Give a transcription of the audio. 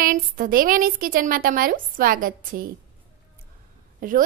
Friends, તો દેવયાનીસ કિચનમાં તમારું સ્વાગત છે. રોજ